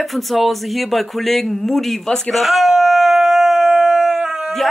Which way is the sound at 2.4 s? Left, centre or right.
Centre.